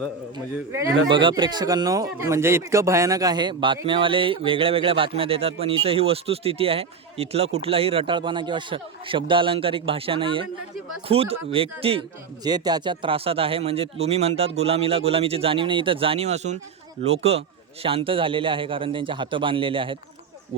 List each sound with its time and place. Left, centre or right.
0.3 s speech: centre